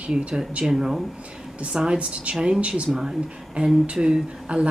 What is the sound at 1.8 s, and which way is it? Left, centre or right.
Speech, right.